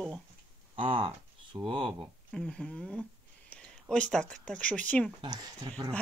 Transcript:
А, слово. Угу. Ось так. Так що всім Так, треба.